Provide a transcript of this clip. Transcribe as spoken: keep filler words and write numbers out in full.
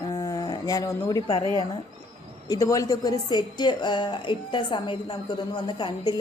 ഞാൻ ഒന്നുകൂടി പറയാണ്, ഇതുപോലത്തെ ഒക്കെ ഒരു സെറ്റ് ഇട്ട സമയത്ത് നമുക്കിതൊന്നും വന്ന് കണ്ടില്ല.